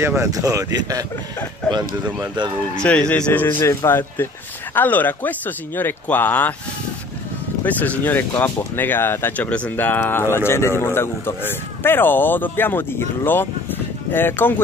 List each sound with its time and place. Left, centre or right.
0.0 s speech: right
0.3 s speech: right
2.8 s speech: centre
3.6 s speech: left
8.0 s speech: left